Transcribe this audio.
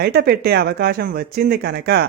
బయట పెట్టే అవకాశం వచ్చింది కనుక.